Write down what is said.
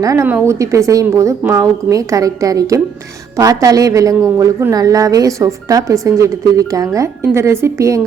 நம்ம ஊற்றி பிசையும் போது மாவுக்குமே கரெக்டாக இருக்கும். பார்த்தாலே விலங்கு உங்களுக்கு நல்லாவே சாஃப்டாக பிசைஞ்சு எடுத்துருக்காங்க. இந்த ரெசிபியை எங்கள்